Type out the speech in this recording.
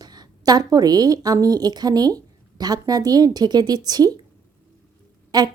তারপরে আমি এখানে ঢাকনা দিয়ে ঢেকে দিচ্ছি। 1